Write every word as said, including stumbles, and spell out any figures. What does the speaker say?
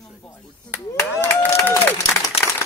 Board.